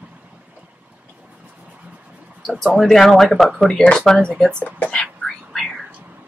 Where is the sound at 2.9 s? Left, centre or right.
Centre; by 5.1 s left.